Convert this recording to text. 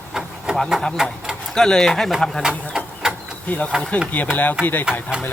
ขวัญมาทำหน่อย ก็เลยให้มาทำคันนี้ครับ ที่เราทำเครื่องเกียร์ไปแล้วที่ได้ถ่ายทำไป